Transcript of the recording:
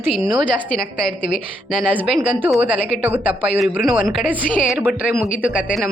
ಇನ್ನೂ ಜಾಸ್ತಿ ನಗ್ತಾ ಇರ್ತೀವಿ. ನನ್ನ ಹಸ್ಬೆಂಡ್ಗಂತೂ ತಲೆ ಕೆಟ್ಟೋಗುತ್ತಪ್ಪ, ಇವರಿಬ್ರು ಒಂದು ಕಡೆ ಸೇರ್ಬಿಟ್ರೆ ಮುಗೀತು ಕತೆ. ನಮ್ಮ.